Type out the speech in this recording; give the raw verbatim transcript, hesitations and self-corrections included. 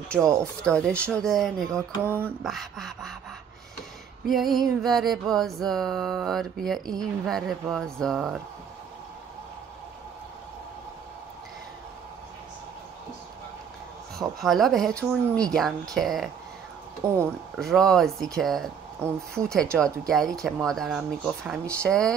جا افتاده شده. نگاه کن، به به به به. بیا این ور بازار، بیا این ور بازار. خب حالا بهتون می‌گم که اون رازی که اون فوت جادوگری که مادرم می‌گفت همیشه.